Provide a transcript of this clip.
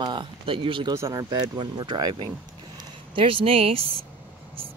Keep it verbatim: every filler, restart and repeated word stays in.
Uh, that usually goes on our bed when we're driving. There's Nace.